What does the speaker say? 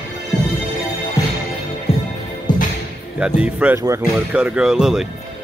Got D Fresh working with Cutter Girl Lily.